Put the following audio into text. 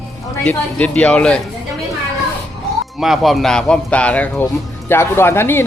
เด็ดเดียวเลย ยังไม่มาเลย มาพร้อมหน้าพร้อมตานะครับผม จากอุดรธานี